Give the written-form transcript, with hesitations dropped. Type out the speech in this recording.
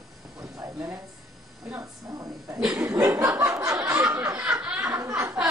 45 minutes. We don't smell anything.